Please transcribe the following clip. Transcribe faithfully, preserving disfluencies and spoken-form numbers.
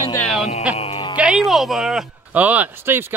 Down. Game over. All right, Steve's